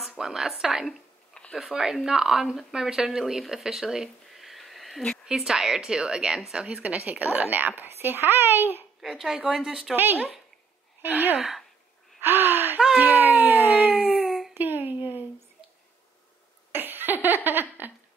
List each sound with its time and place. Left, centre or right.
0.2 s a woman's voice: centre
1.3 s a sound: left
1.7 s a woman's voice: centre
5.2 s a woman's voice: centre
6.8 s speech: right
9.0 s a woman's voice: centre
9.4 s a woman's voice: centre
9.9 s speech: right
11.3 s a woman's voice: centre
12.2 s gasp: right
13.0 s a sound: right
14.5 s a sound: right
16.7 s laughter: right